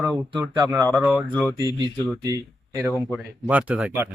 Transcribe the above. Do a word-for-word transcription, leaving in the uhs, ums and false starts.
উঠতে উঠতে আপনার আঠারো জলতি, বিশ জলতি এরকম করে বাড়তে থাকে। বাড়তে।